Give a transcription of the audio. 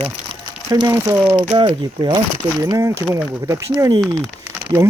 설명서가 여기 있고요. 그쪽에는 기본 공구, 그 다음 피니언이.